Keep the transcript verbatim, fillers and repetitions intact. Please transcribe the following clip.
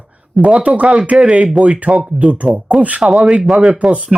গতকালকের এই বৈঠক দুটো, খুব স্বাভাবিকভাবে প্রশ্ন।